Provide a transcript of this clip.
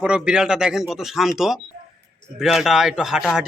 বিড়ালটা দেখেন কত শান্ত, বিড়ালটা একটু হাঁটাহাঁটি।